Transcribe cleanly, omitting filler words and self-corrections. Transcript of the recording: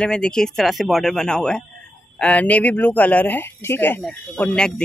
में देखिए इस तरह से बॉर्डर बना हुआ है, navy blue colour है, ठीक है। और नेक।